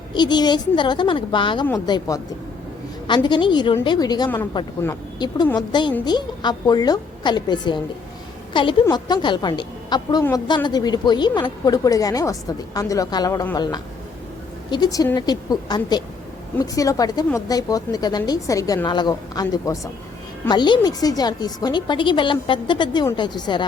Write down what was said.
ఇది వేసిన తర్వాత మనకు బాగా ముద్ద అయిపోద్ది. అందుకని ఈ రెండే విడిగా మనం పట్టుకున్నాం. ఇప్పుడు ముద్ద అయింది, ఆ పొడిలో కలిపేసేయండి. కలిపి మొత్తం కలపండి. అప్పుడు ముద్ద అన్నది విడిపోయి మనకు పొడి పొడిగానే వస్తుంది అందులో కలవడం వలన. ఇది చిన్న టిప్పు అంతే. మిక్సీలో పడితే ముద్ద అయిపోతుంది కదండి, సరిగ్గా నలగవు. అందుకోసం మళ్ళీ మిక్సీ జార్ తీసుకొని పటికి బెల్లం పెద్ద పెద్దవి ఉంటాయి చూసారా.